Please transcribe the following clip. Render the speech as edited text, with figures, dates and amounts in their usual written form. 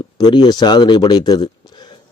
பெரிய சாதனை படைத்தது.